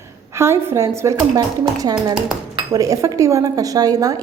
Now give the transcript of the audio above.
Hi friends, welcome back to my channel. ஒரு எஃபெக்டிவான கஷாயம் தான்.